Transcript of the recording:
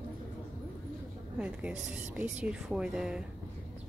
Alright guys, spacesuit for the.